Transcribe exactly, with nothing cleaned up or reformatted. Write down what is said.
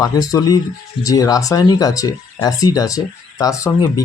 পাকস্থলীর যে রাসায়নিক আছে, অ্যাসিড আছে, তার সঙ্গে।